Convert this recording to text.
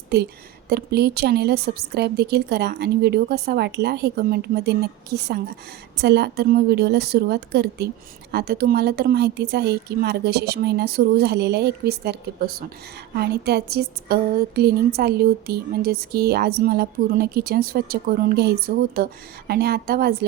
असतील तर प्लीज चॅनेलला सबस्क्राईब देखील करा आणि व्हिडिओ कसा वाटला हे कमेंटमध्ये नक्की सांगा. चला तर मग व्हिडिओला सुरुवात करते. आता तुम्हाला तर माहितीच आहे की मार्गशीर्ष महिना सुरू झालेला आहे 21 तारखेपासून आणि त्याचीच क्लिनिंग चालली होती. म्हणजेच की आज मला पूर्ण किचन स्वच्छ करून घ्यायचं होतं आणि आता वाजले.